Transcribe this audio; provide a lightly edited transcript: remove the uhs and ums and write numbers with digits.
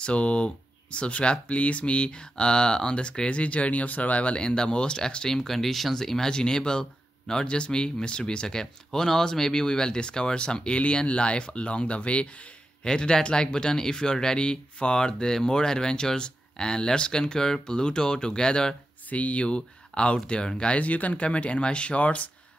So subscribe please me on this crazy journey of survival in the most extreme conditions imaginable. Not just me, Mr. Beast, okay? Who knows, maybe we will discover some alien life along the way. Hit that like button if you're ready for the more adventures, and let's conquer Pluto together. See you out there. Guys, you can comment in my shorts.